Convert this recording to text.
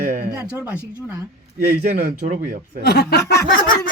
이제 졸업 안 시켜주나? 예, 이제는 졸업이 없어요.